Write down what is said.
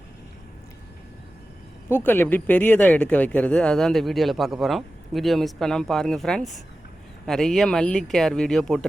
பூக்கள் எப்படி பெரியதாக எடுக்க வைக்கிறது, அதுதான் இந்த வீடியோவில் பார்க்க போகிறோம். வீடியோ மிஸ் பண்ணாமல் பாருங்கள் ஃப்ரெண்ட்ஸ். நிறைய மல்லி கேர் வீடியோ போட்டு.